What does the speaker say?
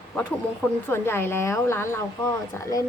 วัตถุมงคลส่วนใหญ่แล้วร้านเราก็จะเล่น